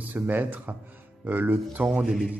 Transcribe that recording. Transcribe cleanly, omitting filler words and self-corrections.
Se mettre le temps des méditations.